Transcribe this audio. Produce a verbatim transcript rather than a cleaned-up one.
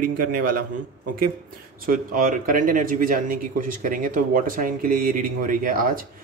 Reading करने वाला हूँ। ओके, सो और करंट एनर्जी भी जानने की कोशिश करेंगे। तो वाटर साइन के लिए ये रीडिंग हो रही है आज।